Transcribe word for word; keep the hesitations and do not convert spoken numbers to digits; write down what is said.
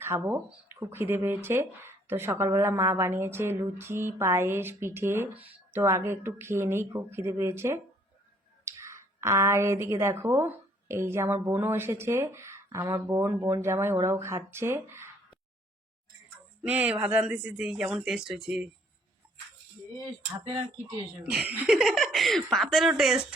খাবো, খুব খিদে পেয়েছে। তো সকালবেলা মা বানিয়েছে লুচি, পায়েস, পিঠে। তো আগে একটু খেয়ে নেই, খুব খিদে পেয়েছে। আর এদিকে দেখো, এই যে আমার বোনও এসেছে, আমার বোন, বোন জামাই ওরাও খাচ্ছে। নে ভাত রান্ধিছি, যে কেমন টেস্ট হয়েছে। ভাতের আর কি টেস্ট হবে? ভাতেরও টেস্ট।